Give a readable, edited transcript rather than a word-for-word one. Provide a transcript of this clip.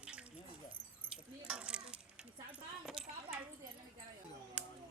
நீ சாப்பிட்டா உங்க பாப்பா அழுகுது என்னன்னு.